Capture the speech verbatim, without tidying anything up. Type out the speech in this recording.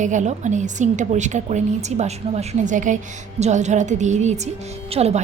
গেল, মানে সিঙ্কটা পরিষ্কার করে নিয়েছি, বাসনও বাসনের জায়গায় জল ঝরাতে দিয়ে দিয়েছি। চলো।